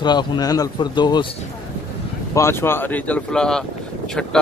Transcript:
दूसरा हुनैन अल फिरदौस, पांचवा अरीज अल फलाह, छठा।